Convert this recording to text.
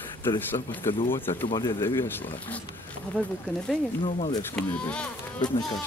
Tad es sapratu, kad otra, tu man iedevi ieslēgu. Varbūt, ka nebija? Nu, man liekas, ka nebija. Bet nekas.